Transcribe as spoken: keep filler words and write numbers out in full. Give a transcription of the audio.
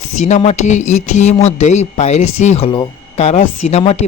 সিনেমাটির ইতিমধ্যেই পাইরেসি হলো। কারা সিনেমাটি?